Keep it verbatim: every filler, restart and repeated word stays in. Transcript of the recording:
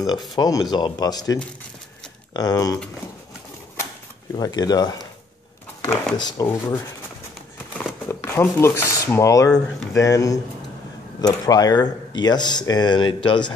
The foam is all busted. Um, if I could uh, flip this over. The pump looks smaller than the prior, yes, and it does.